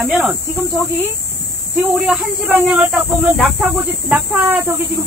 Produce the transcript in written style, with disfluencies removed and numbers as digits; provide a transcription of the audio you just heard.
하면은 지금 우리가 한시 방향을 딱 보면 낙타 저기 지금.